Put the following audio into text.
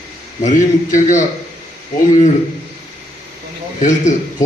మరీ ముఖ్యంగా home health.